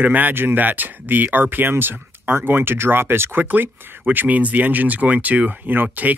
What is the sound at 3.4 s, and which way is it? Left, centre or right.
Speech, right.